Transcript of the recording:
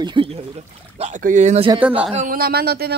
Coyuyo no siente nada. En una mano tiene.